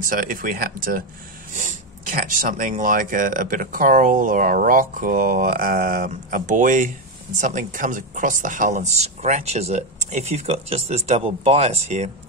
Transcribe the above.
So if we happen to catch something like a bit of coral or a rock or a buoy, and something comes across the hull and scratches it, if you've got just this double bias here,